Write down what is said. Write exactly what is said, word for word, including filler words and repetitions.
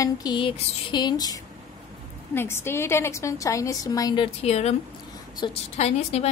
And key exchange. Next, state and explain Chinese remainder theorem. So Chinese.